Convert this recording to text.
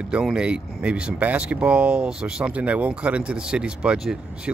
Donate maybe some basketballs or something that won't cut into the city's budget. She